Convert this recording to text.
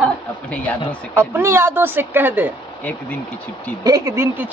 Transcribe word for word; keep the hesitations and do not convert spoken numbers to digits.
अपने यादों से कह अपनी यादों से कह दे, एक दिन की छुट्टी दे। एक दिन की।